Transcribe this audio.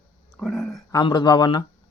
कोणाला? अमृत बाबांना.